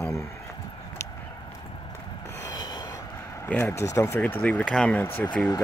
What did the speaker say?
Yeah, just don't forget to leave the comments if you